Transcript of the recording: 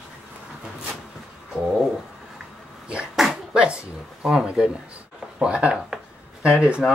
Oh. Yeah. Bless you. Oh my goodness. Wow. That is not.